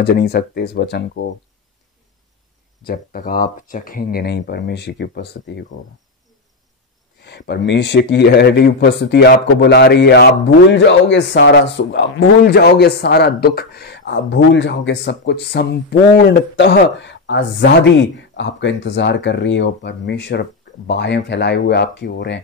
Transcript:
नहीं सकते इस वचन को जब तक आप चखेंगे नहीं परमेश्वर की उपस्थिति को। परमेश्वर की यह उपस्थिति आपको बुला रही है। आप भूल जाओगे सारा सुख, आप भूल जाओगे सारा दुख, आप भूल जाओगे सब कुछ। संपूर्णतः आजादी आपका इंतजार कर रही है और परमेश्वर बाहें फैलाए हुए आपकी ओर हैं।